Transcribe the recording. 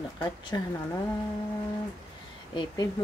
Nram qab tsag no na. Es peb Hmoob.